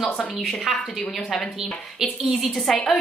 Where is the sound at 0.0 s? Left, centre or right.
Left.